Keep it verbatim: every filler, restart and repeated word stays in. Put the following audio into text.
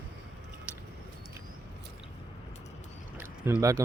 બાકી.